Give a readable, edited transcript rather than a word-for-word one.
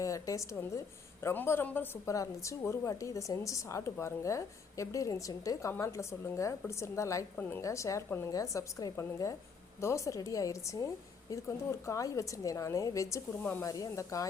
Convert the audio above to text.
Taste வந்து ரொம்ப ரொம்ப சூப்பராக இருந்துச்சு. ஒரு வாட்டி இதை செஞ்சு சாப்பிட்டு பாருங்கள். எப்படி இருந்துச்சுன்ட்டு கமெண்ட்டில் சொல்லுங்கள். பிடிச்சிருந்தா லைக் பண்ணுங்கள், ஷேர் பண்ணுங்கள், சப்ஸ்கிரைப் பண்ணுங்கள். தோசை ரெடி ஆயிடுச்சு. இதுக்கு வந்து ஒரு காய் வச்சுருந்தேன் நான், வெஜ்ஜு குருமா மாதிரி. அந்த காய்.